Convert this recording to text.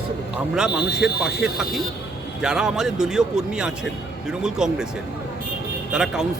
আমরা মানুষের পাশে থাকি। যারা আমাদের দলীয় কর্মী আছেন তৃণমূল কংগ্রেসের, তারা কাউন্সিল।